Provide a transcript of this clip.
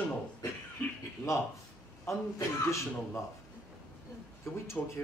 Love, unconditional love. Can we talk here?